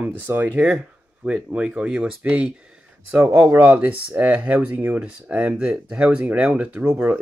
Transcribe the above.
The side here with micro USB. So overall, this housing unit, the housing around it, the rubber